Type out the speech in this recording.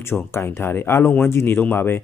ချွန်ကင်ထားတယ်။အားလုံးဝမ်းကြည့်နေတော့မှာပဲ။